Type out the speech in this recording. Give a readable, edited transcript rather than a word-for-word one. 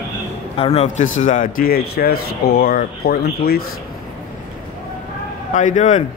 I don't know if this is DHS or Portland Police. How you doing?